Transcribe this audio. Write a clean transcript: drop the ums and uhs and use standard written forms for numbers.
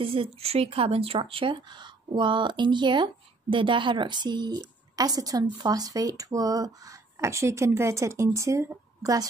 This is a 3-carbon structure, while in here the dihydroxyacetone phosphate were actually converted into glass